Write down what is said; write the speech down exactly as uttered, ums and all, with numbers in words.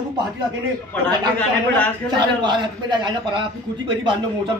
Party रखेने। Pathan के गाने पे डांस करने। सारे बाहर हाथ में जाना पड़ा, आपकी खुशी बड़ी बांधो मोटा।